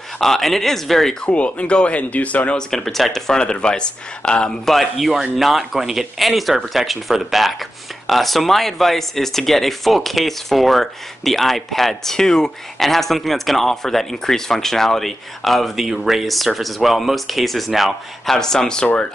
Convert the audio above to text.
and it is very cool, then go ahead and do so. I know it's going to protect the front of the device, but you are not going to get any sort of protection for the back. So my advice is to get a full case for the iPad 2 and have something that's going to offer that increased functionality of the raised surface as well. Most cases now have some sort